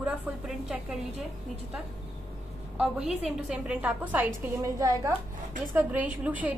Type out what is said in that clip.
पूरा full print check कर लीजिए नीचे तक, और वही same to same print आपको साइड्स के लिए मिल जाएगा। ये इसका greyish blue shade.